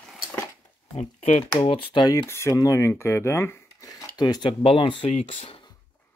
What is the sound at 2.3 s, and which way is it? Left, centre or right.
Speech, left.